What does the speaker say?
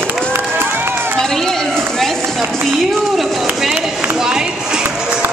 Maria is dressed in a beautiful red and white.